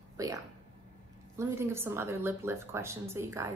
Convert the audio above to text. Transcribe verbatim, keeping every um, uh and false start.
But yeah, let me think of some other lip lift questions that you guys